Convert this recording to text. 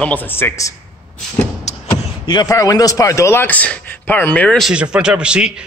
Almost at 6. You got power windows, power door locks, power mirrors. Here's your front driver seat.